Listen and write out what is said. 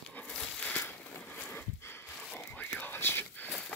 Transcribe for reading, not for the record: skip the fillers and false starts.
Oh my gosh.